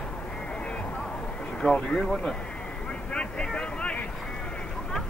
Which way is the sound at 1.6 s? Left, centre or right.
Centre.